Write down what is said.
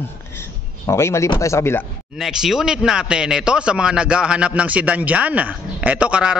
Okay, malipat tayo sa kabila. Next unit natin, ito sa mga naghahanap ng sedan dyan. Ito, kararating.